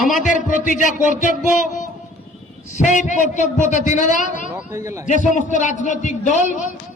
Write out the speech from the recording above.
আমাদের প্রতি যা কর্তব্য, সেই কর্তব্যতা তিনারা যে সমস্ত রাজনৈতিক দল।